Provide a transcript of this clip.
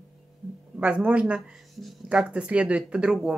Возможно, как-то следует по-другому.